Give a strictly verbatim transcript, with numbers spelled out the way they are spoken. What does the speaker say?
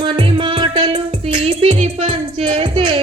అని మాటలు తీపిని పంచే.